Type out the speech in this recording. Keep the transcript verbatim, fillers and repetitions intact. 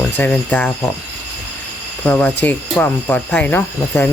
ใส่แว่นตาพร้อม เพื่อว่าเช็คความปลอดภัยเนาะบ่เทื่อ